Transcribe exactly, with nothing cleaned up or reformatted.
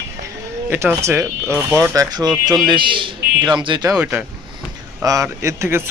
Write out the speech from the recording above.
এটা হচ্ছে বড়টা একশো চল্লিশ গ্রাম যেটা ওইটা, আর এর থেকে।